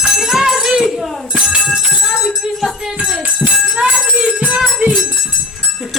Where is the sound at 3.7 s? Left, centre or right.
Centre.